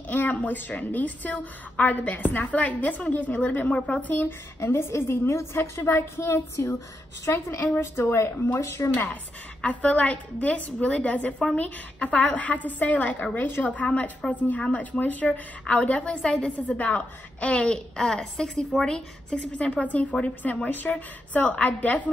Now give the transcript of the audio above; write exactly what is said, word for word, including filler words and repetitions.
And moisture, and these two are the best. Now I feel like this one gives me a little bit more protein, and this is the new Texture by Cantu Strengthen and Restore Moisture Mask. I feel like this really does it for me. If I had to say like a ratio of how much protein, how much moisture, I would definitely say this is about a uh, sixty forty, sixty percent protein, forty percent moisture. So I definitely